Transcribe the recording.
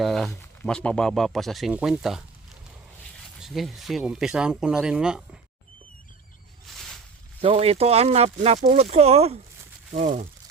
Mas mababa pa sa 50. Sige, umpisahan ko na rin nga. So ito ang napulot ko, oh. Oh.